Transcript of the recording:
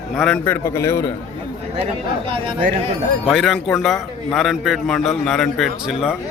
నారాయణపేట పక్కల ఎవరు? బైరంకొండ, నారాయణపేట మండల్, నారాయణపేట జిల్లా.